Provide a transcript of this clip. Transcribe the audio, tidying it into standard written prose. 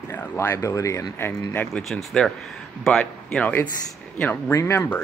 liability and negligence there. But, you know, it's, you know, remember,